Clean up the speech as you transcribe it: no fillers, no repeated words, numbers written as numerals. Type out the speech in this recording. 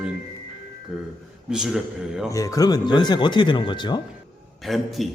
그 미술협회예요. 예, 그러면 연세가 어떻게 되는 거죠? 뱀띠.